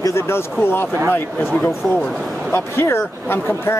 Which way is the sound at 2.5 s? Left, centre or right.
Left.